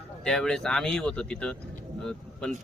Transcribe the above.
त्यावेळेस आम्हीही होतो तिथं, पण.